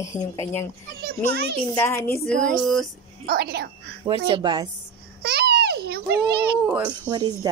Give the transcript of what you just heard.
Yung kanyang mini tindahan ni Zeus. What's a bus? Oh, what is that?